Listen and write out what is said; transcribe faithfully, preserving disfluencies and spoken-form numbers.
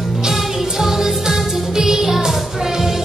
And he told us not to be afraid.